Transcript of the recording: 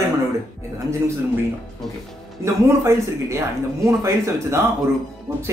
பண்ண விடு, 5 நிமிஷத்துல முடியணும். ஓகே, இந்த 3 ஃபைல்ஸ் இருக்கு இல்லையா, இந்த 3 ஃபைல்ஸை வச்சு தான் ஒரு வெப்சைட்.